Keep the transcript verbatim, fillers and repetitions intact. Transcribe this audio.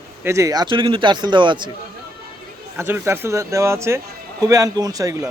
এই যে আঁচলে কিন্তু টার্সেল দেওয়া আছে, আঁচলে টার্সেল দেওয়া আছে, খুবই আনকমন শাড়িগুলো।